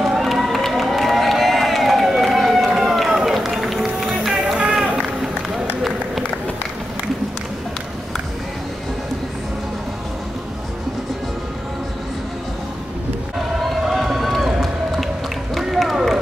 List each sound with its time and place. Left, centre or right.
0.0 s crowd: centre
5.8 s run: centre
13.8 s run: centre